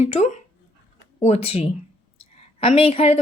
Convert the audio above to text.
2O3। আমি এখানে।